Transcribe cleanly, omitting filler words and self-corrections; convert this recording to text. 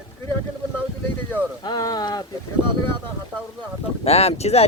शेतकरी हॉटेल पण नाव दिलंय त्याच्यावर. हा हा, ते. ते झालं का आता हातावर हातात. नाही, आमची झाली.